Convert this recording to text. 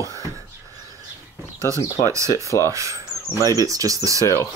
Doesn't quite sit flush, or maybe it's just the seal.